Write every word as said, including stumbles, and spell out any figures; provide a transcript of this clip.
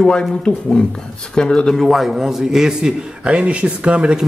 U I muito ruim, cara. Essa câmera da M I U I onze, esse, a N X câmera que